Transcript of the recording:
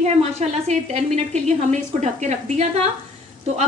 है माशाल्लाह से। 10 मिनट के लिए हमने इसको ढक के रख दिया था। तो अब।